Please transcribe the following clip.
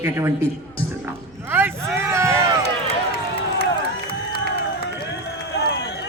అటువంటి.